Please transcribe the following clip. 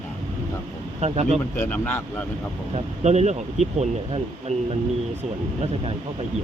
ครับผม ท่านครับ อันนี้มันเกินอำนาจแล้วนะครับผม ครับแล้วในเรื่องของอิทธิพลเนี่ยท่านมันมีส่วนราชการเข้าไปเอี่ยว